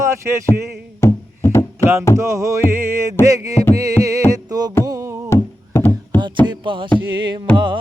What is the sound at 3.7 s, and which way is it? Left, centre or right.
Carnatic music, right.